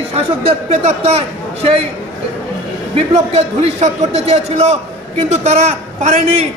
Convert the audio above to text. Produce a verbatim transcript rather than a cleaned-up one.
শাসকদের প্রেতাত্মায় সেই বিপ্লবকে ধূলিসাৎ করতে চেয়েছিল, কিন্তু তারা পারেনি।